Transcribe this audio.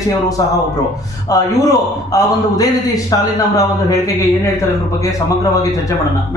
ಅವರು ಸಹ ಒಬ್ರು. ಇವರು ಆ ಒಂದು ಉದಯನಿಧಿ ಸ್ಟಾಲಿನ್ ಅವರ ಒಂದು ಹೇಳಿಕೆಗೆ ಏನ್ ಹೇಳ್ತಾರೆ ಅನ್ನೋದ್ರ ಬಗ್ಗೆ ಸಮಗ್ರವಾಗಿ ಚರ್ಚೆ ಮಾಡೋಣ.